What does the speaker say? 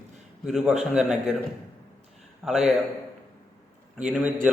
విరూపాక్షం గారు నెగ్గారు. అలాగే 8.